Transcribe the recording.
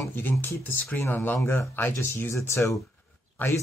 You can keep the screen on longer. I just use it so I use